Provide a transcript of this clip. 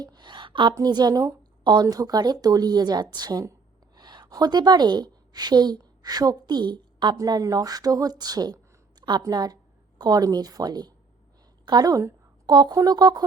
আপনি যেন অন্ধকারে তলিয়ে যাচ্ছেন। হতে পারে সেই শক্তি আপনার নষ্ট হচ্ছে আপনার কর্মের ফলে। কারণ কখনো কখনো।